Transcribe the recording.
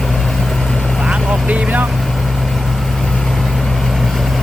ฟางออกดีพี่น้อง